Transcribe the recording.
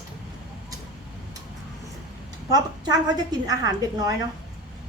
เพราะช้างเขาจะกินอาหารเด็กน้อยเนาะ